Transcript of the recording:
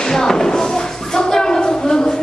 석굴암부터.